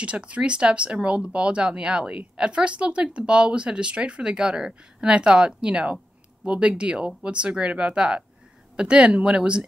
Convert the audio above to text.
She took 3 steps and rolled the ball down the alley. At first it looked like the ball was headed straight for the gutter, and I thought, you know, well, big deal, what's so great about that? But then, when it was an